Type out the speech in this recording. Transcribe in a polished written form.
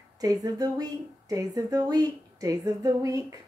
Days of the week, days of the week, days of the week.